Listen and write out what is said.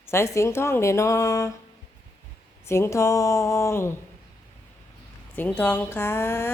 ใส่สิงห์ทองเด้นอ สิงห์ทอง สิงห์ทองค่ะ